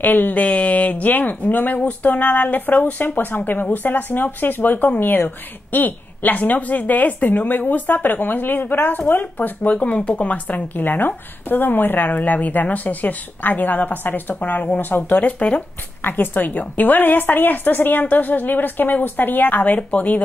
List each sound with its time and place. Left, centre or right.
0.0 s speech: left
15.3 s speech: left
16.0 s speech: left